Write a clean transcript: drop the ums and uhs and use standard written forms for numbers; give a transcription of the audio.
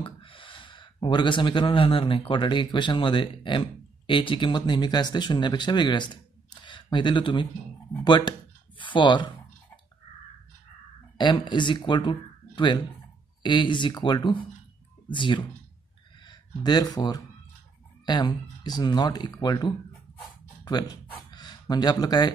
वर्ग समीकरण राहणार नाही. क्वाड्रॅटिक इक्वेशनमध्ये एम एची किंमत नेहमी काय असते? शून्यापेक्षा वेगळी असते. माहिती दिलं तुम्ही, but for m is equal to 12, a is equal to 0, therefore m is not equal to 12. म्हणजे आपलं काय?